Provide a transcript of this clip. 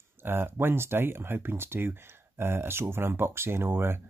Wednesday, I'm hoping to do a sort of an unboxing or a